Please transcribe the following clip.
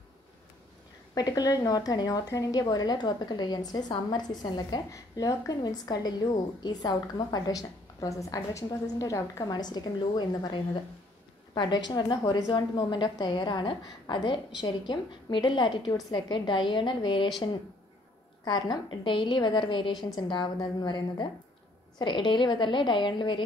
Particular northern India പോലുള്ള tropical റീജിയൻസിൽ summer സീസണിലൊക്കെ local winds called loo is outcome of advection process. Advection പ്രോസസ്സിന്റെ ഒരു ഔട്ട്കമാണ് ശരിക്കും ലൂ എന്ന് പറയുന്നത്. അപ്പോൾ അഡ്വെക്ഷൻ വരുന്ന horizontal movement of the air ആണ്. അത് ശരിക്കും മിഡിൽ ലാറ്റിറ്റ്യൂഡ്സിലൊക്കെ ഡയേണൽ വേരിയേഷൻ കാരണം daily weather variations ഉണ്ടാവുന്നതെന്ന് പറയുന്നത്, സോറി, ഡെയിലി വെതറിലെ ഡയേണൽ വേരിയേഷൻ.